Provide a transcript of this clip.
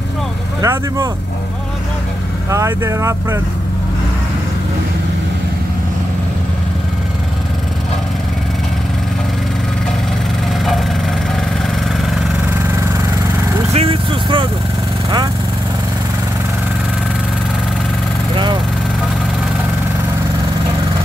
Radimo? Ajde, napred. U Živicu strogo, a? Bravo.